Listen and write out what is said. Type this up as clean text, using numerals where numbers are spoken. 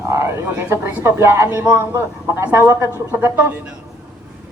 Ay, yung Jesu Kristo, biyaan nimo ang makaasawa ka sa gatos.